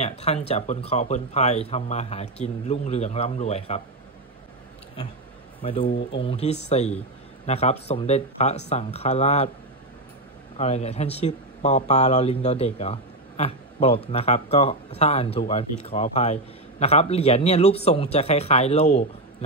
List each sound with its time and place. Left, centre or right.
0.0 s speech: left
5.6 s a man's voice: left
5.9 s speech: left
6.2 s speech: left
10.6 s speech: left